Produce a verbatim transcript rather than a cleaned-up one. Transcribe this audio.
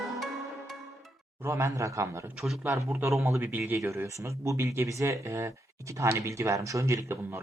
Roman rakamları. Çocuklar, burada Romalı bir bilge görüyorsunuz. Bu bilge bize e, iki tane bilgi vermiş. Öncelikle bunları